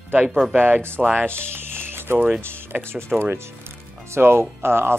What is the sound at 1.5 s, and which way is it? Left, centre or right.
Music, right.